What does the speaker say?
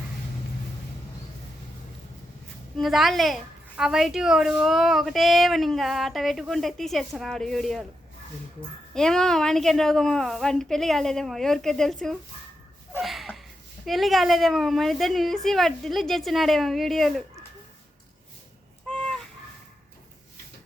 ఇంక చాలే. ఆ వైట్ వాడు ఒకటే ఇంకా అట్ట పెట్టుకుంటే తీసేస్తున్నాడు వీడియోలు. ఏమో వానికేం రోగమో, వానికి పెళ్ళి కాలేదేమో, ఎవరికే తెలుసు. పెళ్ళి కాలేదేమో, మన ఇద్దరిని చూసి వాడు డిలీట్ చేస్తున్నాడేమో వీడియోలు.